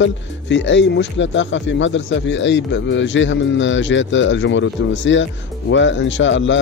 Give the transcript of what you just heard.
في أي مشكلة تقع في مدرسة في أي جهة من جهات الجمهورية التونسية، وإن شاء الله.